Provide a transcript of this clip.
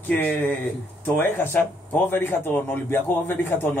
Και το έχασα. Over είχα τον Ολυμπιακό, over είχα τον.